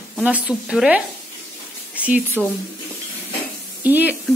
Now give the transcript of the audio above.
У нас суп-пюре с яйцом. И